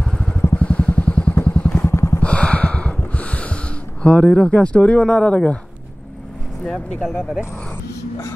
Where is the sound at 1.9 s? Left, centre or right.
Left.